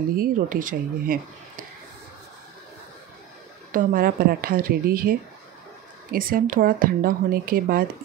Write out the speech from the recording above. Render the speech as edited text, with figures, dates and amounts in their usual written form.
ही रोटी चाहिए है। तो हमारा पराठा रेडी है। इसे हम थोड़ा ठंडा होने के बाद।